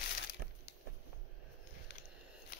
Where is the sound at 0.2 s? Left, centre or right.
Left.